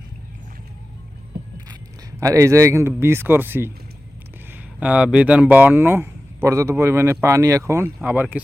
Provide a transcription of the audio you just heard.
আর এই জায়গায় কিন্তু বীজ করছি বেদান 52, পর্যাপ্ত পরিমাণে পানি এখন আবার কিছু।